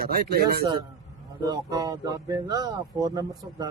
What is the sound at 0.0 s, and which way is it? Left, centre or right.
Speech, right.